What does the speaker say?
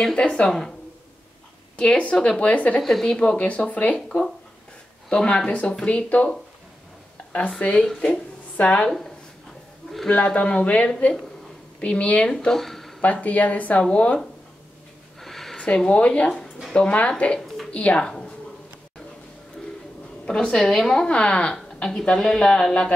Ingredientes son queso, que puede ser este tipo, queso fresco, tomate sofrito, aceite, sal, plátano verde, pimiento, pastillas de sabor, cebolla, tomate y ajo. Procedemos a quitarle la